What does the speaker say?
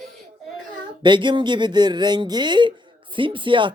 Begüm gibidir rengi, simsiyah.